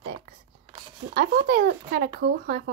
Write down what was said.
I thought they looked kind of cool. I thought